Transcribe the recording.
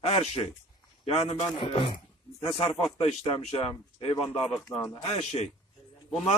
Hər şey. Yəni mən təsərrüfatda işləmişəm, heyvandarlıqla, hər şey. Bunların